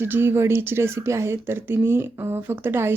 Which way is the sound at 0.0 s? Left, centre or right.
Right.